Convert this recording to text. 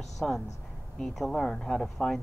Sons need to learn how to find.